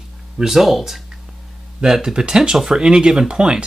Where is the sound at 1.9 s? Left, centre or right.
Centre.